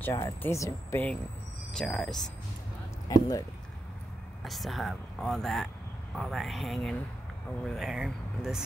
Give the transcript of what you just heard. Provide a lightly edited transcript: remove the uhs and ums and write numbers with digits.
Jar. These are big jars. And look, I still have all that hanging over there. This.